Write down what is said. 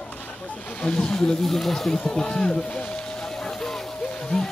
À l'issue de la deuxième manche qualificative.